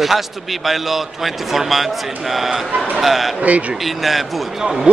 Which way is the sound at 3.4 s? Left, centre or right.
Right.